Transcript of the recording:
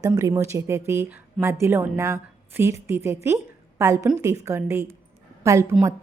Remove చేసేసి మధ్యలో ఉన్న సీడ్స్ తీసేసి పల్పును తీసుకోండి. పల్పు మొత్తం.